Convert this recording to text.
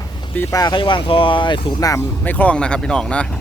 ตีปลาเขาจะวางทอไอ้สูบน้ำในคลองนะครับพี่น้องนะ